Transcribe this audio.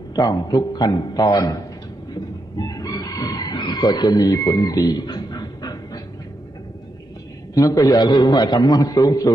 ต้องทุกขั้นตอน ก็จะมีผลดีแล้วก็อย่าลืมว่าธรรมะสูงสุด